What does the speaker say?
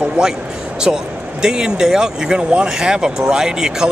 White. So day in, day out, you're going to want to have a variety of colors.